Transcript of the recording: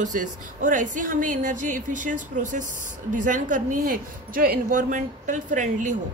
Process. और ऐसी हमें energy efficient process design करनी है जो एनवायरमेंटल फ्रेंडली हो।